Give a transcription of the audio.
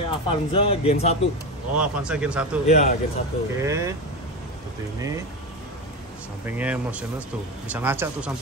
Avanza Gen 1. Oh, Avanza Gen 1. Iya, Gen 1. Oke. Seperti ini. Sampingnya motionless tuh. Bisa ngaca tuh samping.